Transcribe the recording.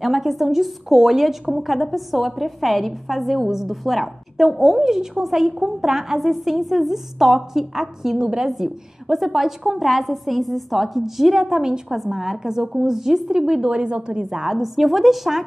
É uma questão de escolha de como cada pessoa prefere fazer uso do floral. Então, onde a gente consegue comprar as essências estoque aqui no Brasil? Você pode comprar as essências estoque diretamente com as marcas ou com os distribuidores autorizados. E eu vou deixar